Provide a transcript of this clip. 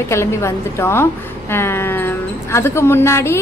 கிளம்பி வந்துட்டோம். அதுக்கு முன்னாடி.